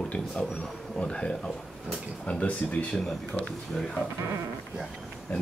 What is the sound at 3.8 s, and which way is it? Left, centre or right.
Speech, centre.